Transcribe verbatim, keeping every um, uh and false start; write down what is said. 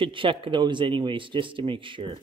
Should check those anyways, just to make sure.